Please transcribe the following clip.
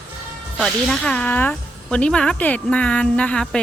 สวัสดีนะคะ วันนี้มาอัปเดตงานนะคะ